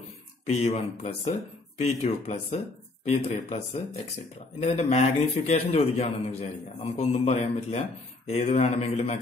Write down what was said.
P1 plus P2 plus P3 plus etcetera. ഇനി അതിന്റെ magnification ചോദിക്കുകയാണെന്ന് വിചാരിക്കുക. നമുക്കൊന്നും പറയാൻ പറ്റില്ല, ഏത് വേണമെങ്കിലും.